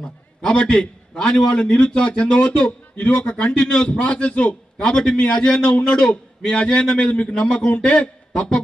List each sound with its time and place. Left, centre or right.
0.0 s a man's voice: left